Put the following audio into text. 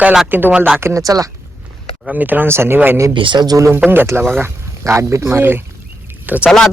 काय लागतील तुम्हाला दाखवीन. चला बघा मित्रांनो, सनीबाईंनी भिसत जुलून पण घेतला बघा, गाठ बीट मारली. तर चला.